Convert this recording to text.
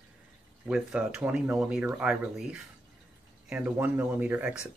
with 20 millimeter eye relief and a 1 millimeter exit